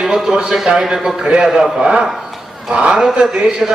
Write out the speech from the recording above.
50 ವರ್ಷ ಕಾಯ್ಬೇಕು ಖರೆ ಅದಪ್ಪ. ಭಾರತ ದೇಶದ.